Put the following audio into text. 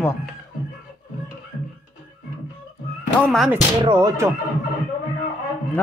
No mames, perro 8. No.